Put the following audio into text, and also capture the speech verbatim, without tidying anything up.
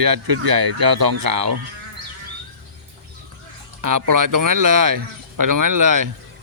ญาตชุดใหญ่เจ้าทองขาว อ่าปล่อยตรงนั้นเลย ปล่อยตรงนั้นเลย